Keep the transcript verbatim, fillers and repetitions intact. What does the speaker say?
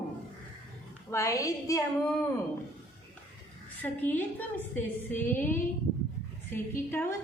వైద్యము. సకేత్వమిస్తే సే, సెకిటౌ.